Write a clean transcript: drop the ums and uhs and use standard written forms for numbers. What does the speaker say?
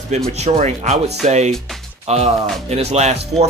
Been maturing, I would say, in his last 4 or